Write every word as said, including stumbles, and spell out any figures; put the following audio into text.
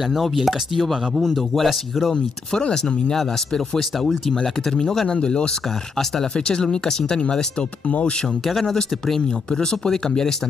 La novia, El Castillo Vagabundo, Wallace y Gromit fueron las nominadas, pero fue esta última la que terminó ganando el Oscar. Hasta la fecha es la única cinta animada stop motion que ha ganado este premio, pero eso puede cambiar esta.